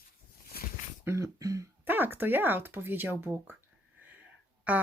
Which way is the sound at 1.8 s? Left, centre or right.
Right.